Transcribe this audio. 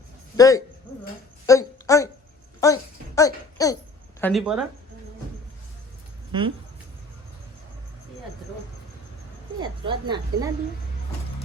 એ એ એ એ એ એ ઠંડી પડે. હમ. એ અધરો જ નાખી ના દે.